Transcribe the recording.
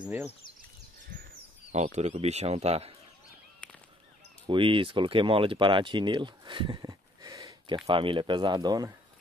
Nele. A altura que o bichão tá. Pois, coloquei mola de Parati nele. Que a família é pesadona.